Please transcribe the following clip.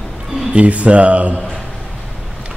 If